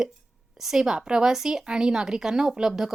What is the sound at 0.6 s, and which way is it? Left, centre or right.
A woman's voice, centre.